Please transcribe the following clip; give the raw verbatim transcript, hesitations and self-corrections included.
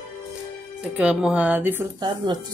Así que vamos a disfrutar nuestro